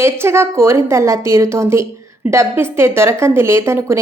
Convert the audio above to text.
స్వేచ్ఛగా కోరిందల్లా తీరుతోంది. డబ్బిస్తే దొరకంది లేదనుకునే.